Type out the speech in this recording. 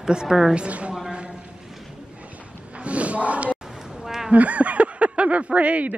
The spurs. Wow. I'm afraid.